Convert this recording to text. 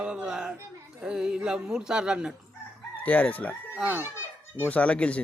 ఇలా 3 సార్లు అన్నట్టు. టీఆర్ఎస్లో 3 సార్లు గెలిచింది.